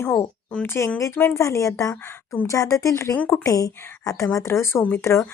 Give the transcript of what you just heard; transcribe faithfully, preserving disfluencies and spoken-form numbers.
हो, तुमची एंगेजमेंट झाली, आता तुमच्या हातातील रिंग कुठे? आता मात्र सौमित्र.